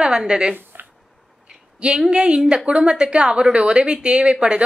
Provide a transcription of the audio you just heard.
வந்தது. எங்க இந்த குடும்பத்துக்கு அவருடைய உதவி தேவைப்படுதோ.